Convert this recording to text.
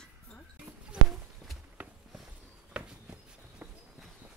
Hallo.